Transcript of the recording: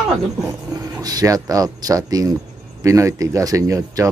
Shout out sa ating Pinoy Tigasin YouTube.